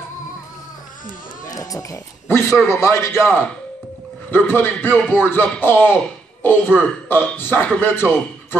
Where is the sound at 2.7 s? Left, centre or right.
Left.